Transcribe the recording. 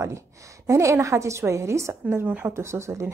عليه. هنا أنا حطيت شوية هريسه، نجم نحط الصوص اللي.